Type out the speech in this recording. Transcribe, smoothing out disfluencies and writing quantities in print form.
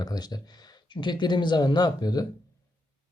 Arkadaşlar. Çünkü eklediğimiz zaman ne yapıyordu?